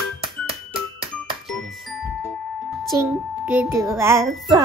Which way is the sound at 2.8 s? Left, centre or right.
Centre.